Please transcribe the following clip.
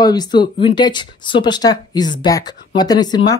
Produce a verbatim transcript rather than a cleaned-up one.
ఇస్తూ vintage super star is back. మొత్తానికి cinema.